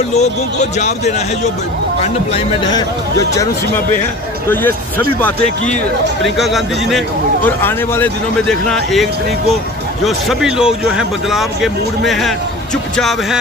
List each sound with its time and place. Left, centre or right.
0.1 s speech: left
2.3 s speech: centre
6.2 s speech: centre